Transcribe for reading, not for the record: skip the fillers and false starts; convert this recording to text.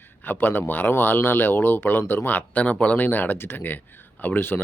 அப்போ அந்த மரம் வாழ்நாள் எவ்வளோ பலன் தருமோ அத்தனை பலனையும் நான் அடைஞ்சிட்டேங்க அப்படின்னு சொன்னார்.